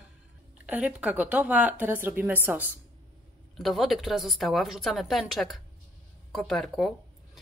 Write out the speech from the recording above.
Rybka gotowa, teraz robimy sos. Do wody, która została, wrzucamy pęczek koperku.